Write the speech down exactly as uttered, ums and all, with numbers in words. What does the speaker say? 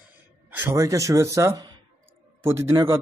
সবাইকে শুভেচ্ছা। প্রতিদিনের।